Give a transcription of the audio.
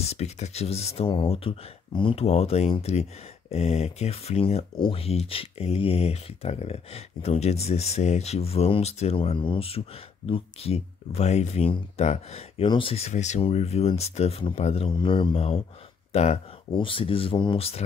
Expectativas estão alto, muito alta entre Keflinha ou Hit LF, tá, galera? Então, dia 17, vamos ter um anúncio do que vai vir, tá? Eu não sei se vai ser um review and stuff no padrão normal, tá? Ou se eles vão mostrar.